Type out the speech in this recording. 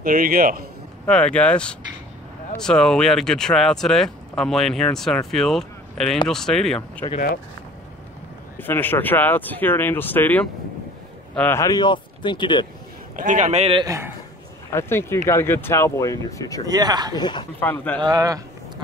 There you go. All right, guys. So we had a good tryout today. I'm laying here in center field at Angel Stadium. Check it out. We finished our tryouts here at Angel Stadium. How do you all think you did? I think I made it. I think you got a good towel boy in your future. Yeah, I'm fine with that.